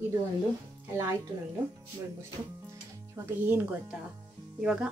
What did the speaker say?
ಇದು ಒಂದು ಎಲ್ಲ ಆಯಿತು ನಂದು ಆಲ್ಮೋಸ್ಟು. ಇವಾಗ ಏನು ಗೊತ್ತಾ, ಇವಾಗ.